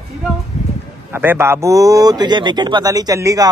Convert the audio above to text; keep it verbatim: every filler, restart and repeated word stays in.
अबे बाबू, तुझे विकेट पता नहीं चल रही।